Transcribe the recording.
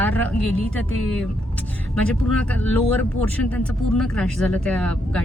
गेली तर ते म्हणजे पूर्ण लोअर पोर्शन त्यांचं पूर्ण क्रॅश झालं त्या.